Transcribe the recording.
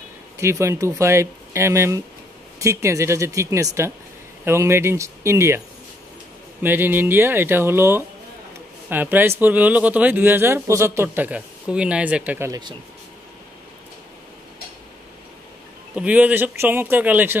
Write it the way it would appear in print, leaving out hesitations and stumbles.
3.25 mm thickness, এটা যে থিকনেসটা, এবং made in India, made in India. এটা হলো প্রাইস পড়বে হলো কত ভাই? 2075 টাকা। খুবই নাইস একটা কালেকশন। তো ভিউয়ার্স, এসব চমৎকার কালেকশন।